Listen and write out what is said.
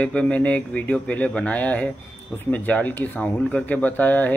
पे मैंने एक वीडियो पहले बनाया है, उसमें जाल की साहुल करके बताया है।